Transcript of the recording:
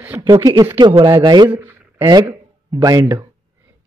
क्योंकि इसके हो रहा है guys egg bind.